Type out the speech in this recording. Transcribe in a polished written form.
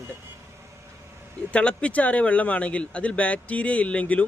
തിളപ്പിച്ചാറിയ വെള്ളമാണെങ്കിൽ അതിൽ ബാക്ടീരിയ ഇല്ലെങ്കിലും.